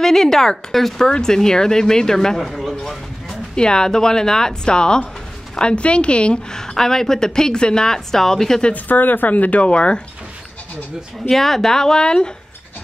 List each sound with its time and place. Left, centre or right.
0.0 s a woman's voice: centre
3.5 s a woman's voice: centre
8.7 s speech: left
11.2 s a woman's voice: centre